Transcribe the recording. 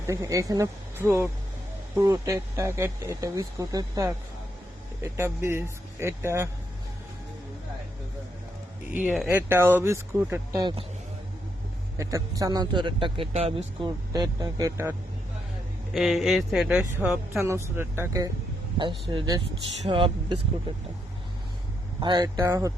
এখানে ফ্রুটের টাক, এটা বিস্কুটের টাক, এটাও বিস্কুটের টাক, এটা চানাচুরের টাক, এটা বিস্কুটের টাক, এটা এই সাইডে সব চানাচুরের টাকে, আর সাইডে সব বিস্কুটের টাক। আর এটা।